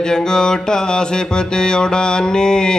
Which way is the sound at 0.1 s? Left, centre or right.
Centre.